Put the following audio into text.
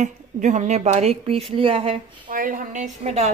जो हमने बारीक पीस लिया है। ऑयल हमने इसमें डाल।